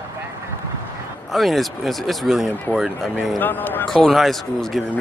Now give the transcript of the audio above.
I mean, it's really important. I mean, Colton High School has given me